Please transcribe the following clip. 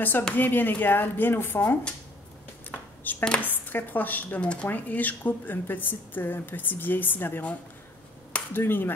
Mets ça bien, bien égal, bien au fond. Je pince très proche de mon coin et je coupe un petit biais ici d'environ 2 mm.